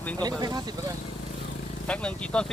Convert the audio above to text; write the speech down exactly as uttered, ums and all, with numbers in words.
หนึ่ง อันนี้ก็แพ็คห้าสิบแล้วกัน แพ็คหนึ่งกี่ต้น?